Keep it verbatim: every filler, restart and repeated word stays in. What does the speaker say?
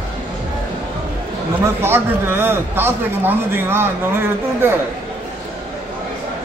இந்த மாதிரி சாப்பிட்டுட்டு காசு வைக்க மறந்துட்டீங்கன்னா இந்த மாதிரி எடுத்துக்கிட்டு.